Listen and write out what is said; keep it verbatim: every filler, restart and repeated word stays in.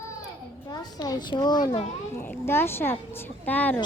এক দশ ছয় ষোলো, এক দশ সাত সতেরো।